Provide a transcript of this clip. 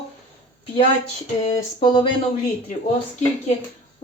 5,5 літрів, оскільки.